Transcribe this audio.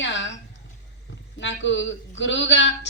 నాకు గురువుగా.